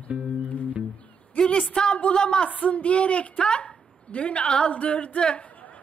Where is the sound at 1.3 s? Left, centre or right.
Left.